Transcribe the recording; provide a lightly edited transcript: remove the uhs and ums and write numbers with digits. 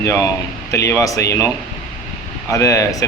கொஞ்சம் தெளிவாக செய்யணும். அதை.